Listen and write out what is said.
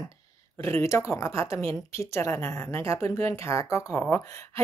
หรือเจ้าของอพาร์ตเมนต์พิจารณานะคะเพื่อนๆค่ะก็ขอให้